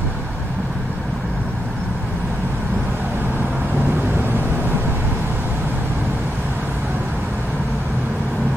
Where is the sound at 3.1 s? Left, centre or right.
Right.